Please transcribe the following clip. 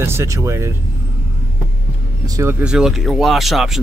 Situated. As you look at your wash options.